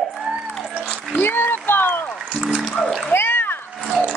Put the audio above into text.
Beautiful. Yeah.